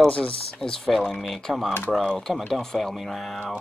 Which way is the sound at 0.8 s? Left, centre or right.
Centre.